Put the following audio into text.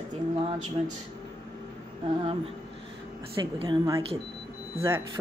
The enlargement, I think we're going to make it that for